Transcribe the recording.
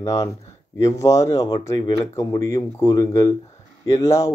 நான் எவ்வாறு அவற்றை விளக்க முடியும் கூறுங்கள். எல்லா.